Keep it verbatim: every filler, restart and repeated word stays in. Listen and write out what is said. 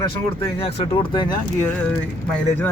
കൊടുത്തു കഴിഞ്ഞാൽ, ആക്സിലേറ്റർ കൊടുത്തു കഴിഞ്ഞാൽ ഗിയർ മൈലേജ്.